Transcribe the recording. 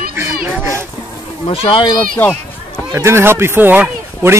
Mashari, let's go. It didn't help before. What do